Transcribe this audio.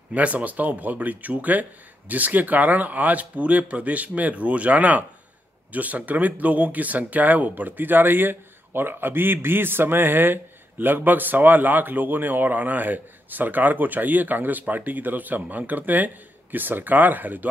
मैं समझता हूं बहुत बड़ी चूक है, जिसके कारण आज पूरे प्रदेश में रोजाना जो संक्रमित लोगों की संख्या है वो बढ़ती जा रही है। और अभी भी समय है, लगभग 1.25 लाख लोगों ने और आना है। सरकार को चाहिए, कांग्रेस पार्टी की तरफ से हम मांग करते हैं कि सरकार हरिद्वार।